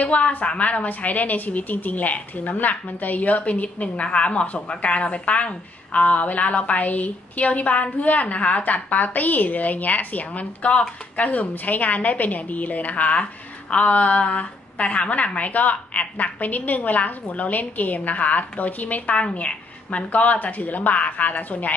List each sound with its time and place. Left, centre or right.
0.0 s a woman's voice: left